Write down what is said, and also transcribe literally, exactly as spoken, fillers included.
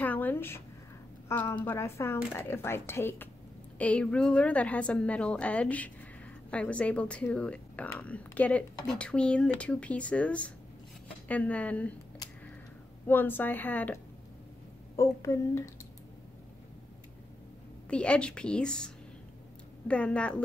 Challenge, um, but I found that if I take a ruler that has a metal edge, I was able to um, get it between the two pieces, and then once I had opened the edge piece, then that